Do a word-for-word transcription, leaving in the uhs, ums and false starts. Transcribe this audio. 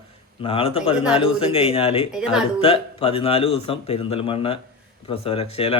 നാളത്തെ പതിനാല് ദിവസം കഴിഞ്ഞാല് അടുത്ത പതിനാല് ദിവസം പെരിന്തൽമണ്ണ പ്രസവരക്ഷയിലാണ്.